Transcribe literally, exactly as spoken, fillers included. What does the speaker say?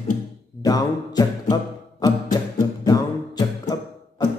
Down, chuck up, up, chuck up, down, chuck up, up.